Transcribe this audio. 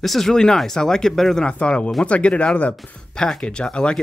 This is really nice. I like it better than I thought I would. Once I get it out of the package, I like it.